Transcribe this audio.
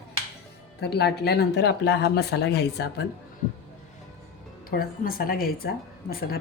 तर लाटल्यानंतर आपला हा मसाला घ्यायचा, आपण थोडा मसाला घ्यायचा, मसाला.